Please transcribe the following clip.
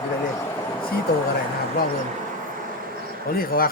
จะได้เลขสี่โตก็ได้นะครับลองเบิ่ง พอลี่เขาว่า